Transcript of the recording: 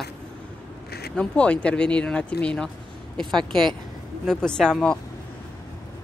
Non può intervenire un attimino e fa che noi possiamo.